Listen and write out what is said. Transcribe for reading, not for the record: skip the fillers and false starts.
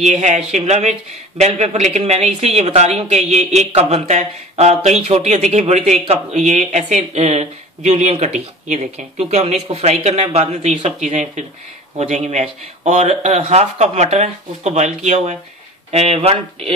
ये है शिमला मिर्च, बेल पेपर, लेकिन मैंने इसलिए ये बता रही हूँ कि ये 1 कप बनता है, कहीं छोटी होती कहीं बड़ी, तो 1 कप ये ऐसे जूलियन कटी, ये देखें, क्योंकि हमने इसको फ्राई करना है बाद में, तो ये सब चीज़ें फिर हो जाएंगी मैश। और हाफ कप मटर है, उसको बॉईल किया हुआ है। 1